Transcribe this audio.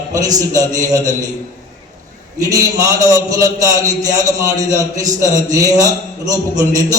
ಪರಿಶುದ್ಧ ದೇಹದಲ್ಲಿ ಇಡೀ ಮಾನವ ಕುಲಕ್ಕಾಗಿ ತ್ಯಾಗ ಮಾಡಿದ ಕ್ರಿಸ್ತರ ದೇಹ ರೂಪುಗೊಂಡಿದ್ದು.